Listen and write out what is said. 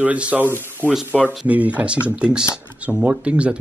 You already saw the coolest part. Maybe you can see some things, some more things that